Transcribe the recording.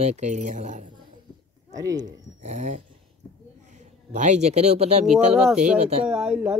कई यहाँ लागल। अरे हैं? भाई जकरे ऊपर ना बीतल बा तेही बता। आइल।